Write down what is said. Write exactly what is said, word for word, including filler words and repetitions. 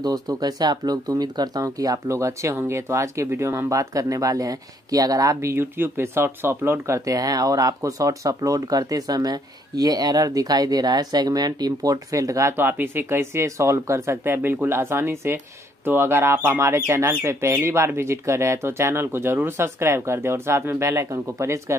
दोस्तों, कैसे आप लोग? तो उम्मीद करता हूं कि आप लोग अच्छे होंगे। तो आज के वीडियो में हम बात करने वाले हैं कि अगर आप भी यूट्यूब पे शॉर्ट्स अपलोड करते हैं और आपको शॉर्ट्स अपलोड करते समय ये एरर दिखाई दे रहा है segment import failed का, तो आप इसे कैसे सॉल्व कर सकते हैं बिल्कुल आसानी से। तो अगर आप हमारे चैनल पे पहली बार विजिट कर रहे हैं तो चैनल को जरूर सब्सक्राइब कर दें और साथ में बेल आइकन को प्रेस कर।